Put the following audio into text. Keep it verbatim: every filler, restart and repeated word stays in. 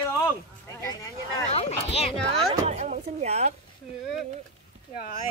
Luôn. Nè, nó ăn mừng sinh nhật. Rồi.